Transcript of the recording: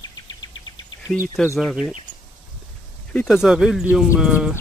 حي تازاغي. حي تازاغي اليوم.